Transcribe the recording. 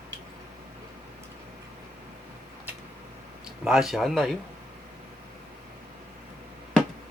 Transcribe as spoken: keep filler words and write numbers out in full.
맛이 안 나요?